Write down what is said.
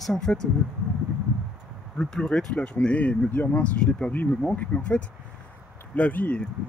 En fait, le pleurer toute la journée et me dire mince, je l'ai perdu, il me manque, mais en fait, la vie est